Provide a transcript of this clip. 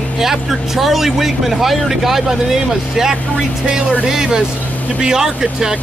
After Charlie Weeghman hired a guy by the name of Zachary Taylor Davis to be architect,